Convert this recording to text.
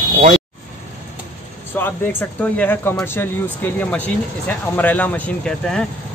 Oil. सो आप देख सकते हो यह है कमर्शियल यूज़ के लिए मशीन, इसे अम्ब्रेला मशीन कहते हैं।